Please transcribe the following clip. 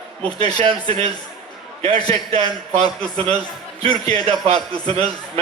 Muhteşemsiniz. Gerçekten farklısınız. Türkiye'de farklısınız.